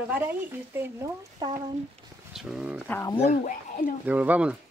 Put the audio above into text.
Probar ahí y ustedes no estaban. Chuta, estaba muy bueno. Devolvámonos.